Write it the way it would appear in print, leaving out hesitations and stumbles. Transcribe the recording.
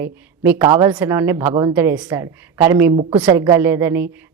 మీకు కావాల్సినవన్నీ భగవంతుడే ఇస్తాడు. కానీ మీ ముక్కు సరిగ్గా లేదని,